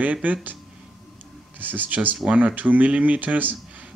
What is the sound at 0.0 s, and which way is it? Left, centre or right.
Speech, right.